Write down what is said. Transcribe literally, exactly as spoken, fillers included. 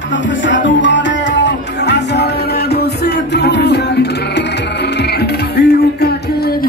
Tá fechado o areal, a galera do centro e o caqueiro.